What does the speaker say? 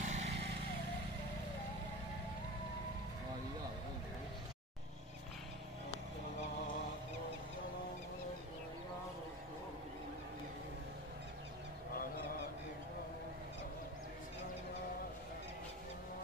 (no speech)